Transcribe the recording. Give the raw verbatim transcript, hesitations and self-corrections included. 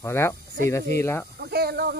พอแล้วสี่นาทีแล้ว โอเคลง